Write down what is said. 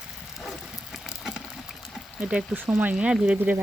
এটা একটু সময় নিয়ে ধীরে ধীরে।